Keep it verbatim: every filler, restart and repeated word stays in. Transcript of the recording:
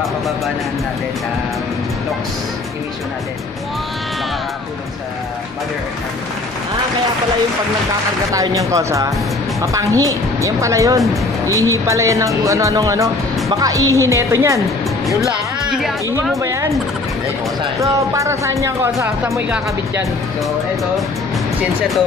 Pababa na natin ang NOx emission natin. Wow! Makakatulong sa Mother Earth natin. Ah, kaya pala yung pag nagkakarga tayo niyang kosa, mapanghi. Yan pala yun. Ihi pala yan ng kung ano-anong ano. Baka ihi neto niyan. Yun lang. Ihi mo ba yan? Hindi, kosa. So, para saan yan, kosa? Saan mo ikakabit yan? So, eto, since ito,